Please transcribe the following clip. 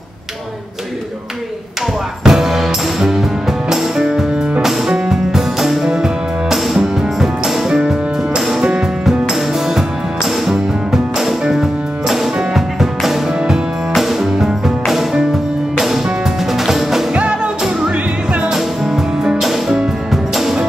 1, 2, 3, 4. Got a good reason.